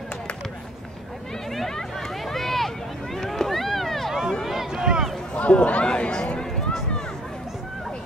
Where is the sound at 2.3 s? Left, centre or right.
Centre.